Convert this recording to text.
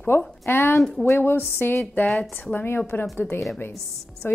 And we will see that, let me open up the database. So